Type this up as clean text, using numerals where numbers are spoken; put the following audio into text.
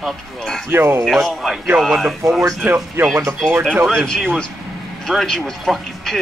Up throw. Yo, what, Oh my yo, when the forward tilt, yo, when the forward tilt is Reggie was fucking pissed.